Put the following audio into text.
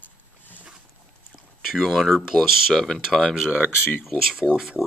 200 plus 7 times x equals 440.